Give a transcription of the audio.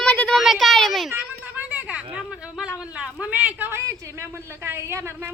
म्हणतात मम्मी काळी मैन. काय म्हणता माहितीये का? मला म्हणला, मम्मी कवा यायचे? मी म्हणलं काय येणार नाही.